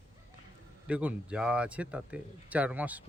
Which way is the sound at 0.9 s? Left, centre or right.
Centre.